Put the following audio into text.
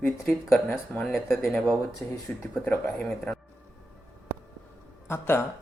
वितरित करण्यास मान्यता देण्याबाबतचे हे शुद्धीपत्रक आहे मित्रांनो. आता.